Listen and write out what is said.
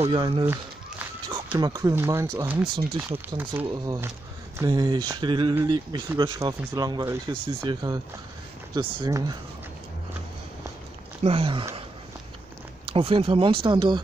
Ja, eine. Ich guckte mal Criminal Minds abends und ich hab dann so, nee, ich leg mich lieber schlafen, so langweilig ist die Serie. Deswegen, naja. Auf jeden Fall Monster Hunter.